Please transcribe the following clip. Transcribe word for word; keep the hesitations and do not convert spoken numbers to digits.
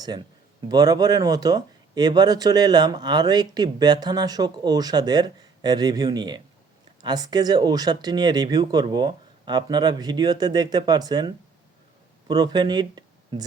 বরাবরের মতো এবারও চলে এলাম আরও একটি ব্যথানাশক ঔষধের রিভিউ নিয়ে। আজকে যে ঔষধটি নিয়ে রিভিউ করব, আপনারা ভিডিওতে দেখতে পারছেন প্রোফেনিড।